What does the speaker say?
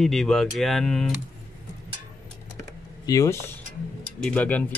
Di bagian fuse,